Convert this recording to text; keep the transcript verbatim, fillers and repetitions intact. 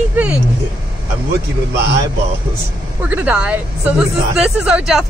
Anything. I'm looking with my eyeballs. We're gonna die. So this is this is our death.